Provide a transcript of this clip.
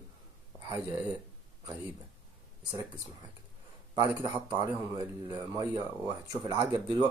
وحاجة إيه غريبة، بس ركز معايا كده. بعد كده حط عليهم المية وهتشوف العجب دلوقتي.